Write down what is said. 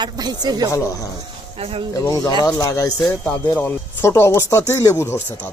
পাইছে ভালো, হ্যাঁ। এবং যারা লাগাইছে তাদের ছোট অবস্থাতেই লেবু ধরছে তাদের।